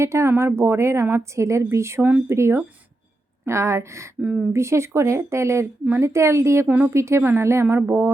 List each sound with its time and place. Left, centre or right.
0.0 s speech: right
2.0 s speech: right
2.2 s speech: right
4.2 s speech: right
4.5 s speech: right
7.2 s speech: right